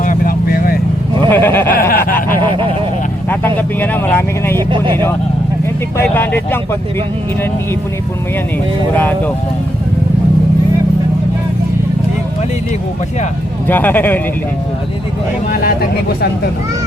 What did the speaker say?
Marami na akong pera eh. Tatanggapin ka na, marami ka na ipon eh, no? Yung tig 500 lang, pag ipon-ipon mo yan eh, sigurado. Maliligo pa siya. Maliligo. Maliligo. Ay, mga latag ni Boss Anton.